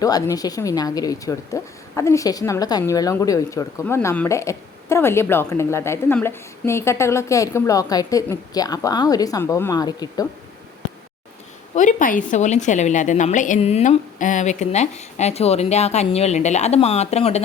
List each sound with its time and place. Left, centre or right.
0.0 s speech: centre
11.7 s a woman's voice: left